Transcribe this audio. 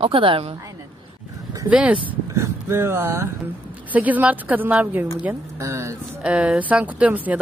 O kadar mı? Aynen. Deniz. Merhaba. 8 Mart Kadınlar Günü bugün. Evet. Sen kutluyor musun ya da